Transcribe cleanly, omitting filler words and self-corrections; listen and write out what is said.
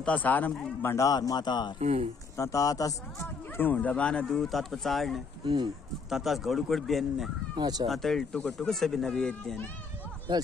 तस आन भंडार मातार तस ठूंड दबाना दूध तत् पचाड़ने तस घड़ू कोट बेनने। अच्छा। तल टुको टुको सभी नैवेद्य।